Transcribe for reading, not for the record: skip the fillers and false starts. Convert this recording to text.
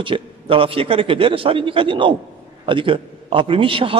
Dar la fiecare cădere s-a ridicat din nou. Adică a primit și